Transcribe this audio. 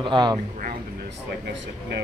Ground in this, like no.